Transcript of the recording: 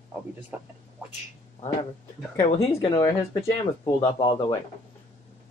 I'll be just fine. Whatever. Okay, well, he's gonna wear his pajamas pulled up all the way.